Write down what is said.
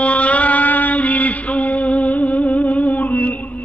وارثون.